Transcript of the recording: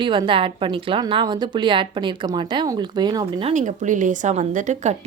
வந்து ஆட் பண்ணிக்கலாம். நான் வந்து புளி ஆட் பண்ணியிருக்க மாட்டேன். உங்களுக்கு வேணும் அப்படின்னா நீங்கள் புளி லேசாக வந்துட்டு கட்டி.